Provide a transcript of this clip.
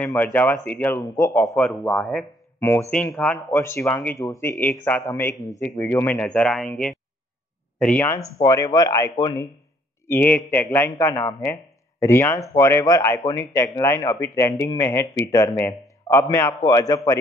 Marjaavaan serial उनको offer हुआ है। मोहसिन खान और शिवांगी जोशी एक साथ हमें एक म्यूजिक वीडियो में नजर आएंगे। रियांश फॉरएवर आइकॉनिक ये एक टैगलाइन का नाम है। रियांश forever iconic tagline अभी ट्रेंडिंग में है ट्विटर में। अब मैं आपको अजब।